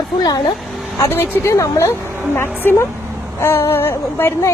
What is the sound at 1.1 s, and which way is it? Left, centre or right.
Speech, left.